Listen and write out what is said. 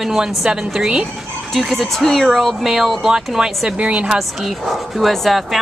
7173. Duke is a 2-year-old male black and white Siberian Husky who was found.